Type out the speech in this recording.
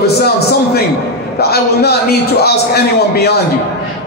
Islam something that I will not need to ask anyone beyond you.